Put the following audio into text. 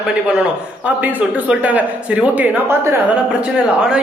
பண்ணி பண்ணணும் அப்படின்னு சொல்லிட்டு சொல்லிட்டாங்க. சரி ஓகே நான் பாத்துறேன், அதெல்லாம் பிரச்சனை இல்லை. ஆனா